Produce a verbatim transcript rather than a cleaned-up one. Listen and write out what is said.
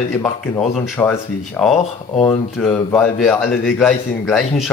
Ihr macht genauso einen Scheiß wie ich auch und äh, weil wir alle den gleichen, den gleichen Scheiß